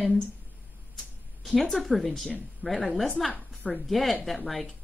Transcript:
And cancer prevention, right? Like, let's not forget that, like,